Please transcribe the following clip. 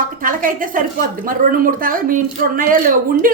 ఒక తలకైతే సరిపోద్ది. మరి 2-3 తలలు మీ ఇంట్లో ఉన్నాయో లేవో ఉండి.